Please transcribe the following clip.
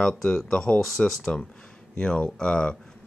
The whole system, you know.